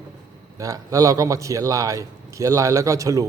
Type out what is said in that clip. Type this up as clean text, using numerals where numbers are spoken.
นะแล้วเราก็มาเขียนลาย เขียนลายแล้วก็ฉลุ